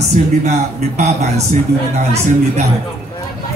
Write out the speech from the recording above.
Asɛm bi na meba abansɛn bi mu na nsɛm bi da hɔ.